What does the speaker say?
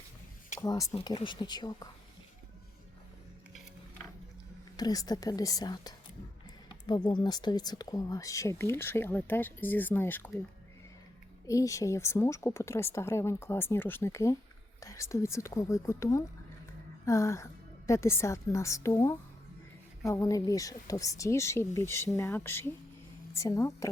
Класненький рушничок. 350. Бавовна 100% ще більший, але теж зі знижкою. І ще є в смужку по 300 гривень класні рушники. Теж 100% котон. 50 на 100. Вони більш товстіші, більш м'якші. Ціна.